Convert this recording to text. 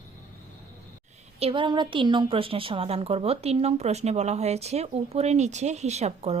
এবার আমরা 3 নং প্রশ্নের সমাধান করব। 3 নং প্রশ্নে বলা হয়েছে উপরে নিচে হিসাব করো।